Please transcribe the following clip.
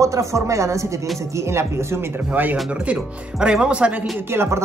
Otra forma de ganancia que tienes aquí en la aplicación mientras me va llegando el retiro. Ahora vamos a darle clic aquí a la parte.